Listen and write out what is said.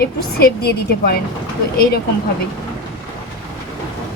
একটু শেপ দিয়ে দিতে পারেন। তো এইরকমভাবে।